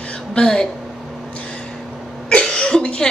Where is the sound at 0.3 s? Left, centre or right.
Centre.